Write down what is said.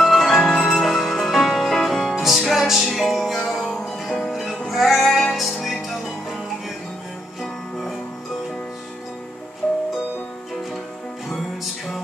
We're scratching out the past we don't remember much. Words come.